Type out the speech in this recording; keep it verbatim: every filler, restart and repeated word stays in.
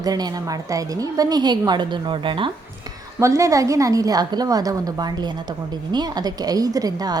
ಒಗ್ಗರಣೆಯನ್ನು ಮಾಡ್ತಾ ಇದ್ದೀನಿ. ಬನ್ನಿ, ಹೇಗೆ ಮಾಡೋದು ನೋಡೋಣ. ಮೊದಲನೇದಾಗಿ ನಾನಿಲ್ಲಿ ಅಗಲವಾದ ಒಂದು ಬಾಣಲಿಯನ್ನು ತೊಗೊಂಡಿದ್ದೀನಿ. ಅದಕ್ಕೆ ಐದರಿಂದ.